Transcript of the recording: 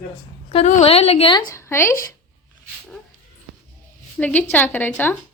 करू होय लगेच? हैश, लगेच चहा करायचा.